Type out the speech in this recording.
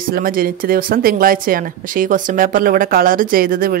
വസല്ലമ ജനിച്ച ദിവസം തിങ്കളാഴ്ചയാണ്. പക്ഷേ ഈ ക്വസ്റ്റ്യൻ പേപ്പറിൽ ഇവിടെ കളർ ചെയ്തത്.